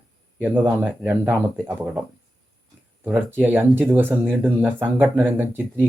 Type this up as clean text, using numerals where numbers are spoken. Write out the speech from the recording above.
എന്നതാണ് രണ്ടാമത്തെ അപകടം. തുടർച്ചയായി 5 ദിവസം നീണ്ടുനിന്ന സംഘട്ടന രംഗം.